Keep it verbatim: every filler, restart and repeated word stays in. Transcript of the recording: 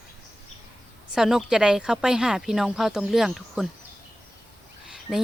สาวนกจะได้เข้าไปหาพี่น้องเผ่าตองเรื่องทุกคน